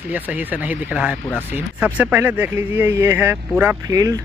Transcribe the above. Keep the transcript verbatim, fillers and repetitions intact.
इसलिए सही से नहीं दिख रहा है पूरा सीन। सबसे पहले देख लीजिए, ये है पूरा फील्ड।